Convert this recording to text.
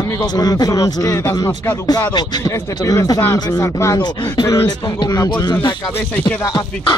Amigo, con un flow quedas más caducado. Este pibe está resarpado, pero le pongo una bolsa en la cabeza y queda asfixiado.